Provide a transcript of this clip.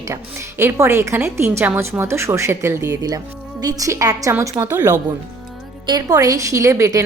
এরপরে এখানে 3 চামচ মতো সর্ষের তেল দিয়ে দিলাম। দিচ্ছি 1 চামচ মতো লবণ। এরপরে শিলে বেটে।